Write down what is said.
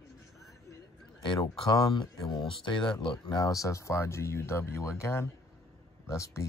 It'll come, it won't stay that. Look, now it says 5GUW again. Let's be